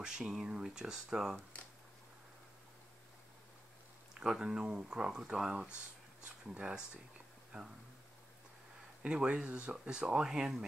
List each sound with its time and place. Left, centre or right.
0.0 s speech: centre
4.1 s speech: centre
9.0 s speech: centre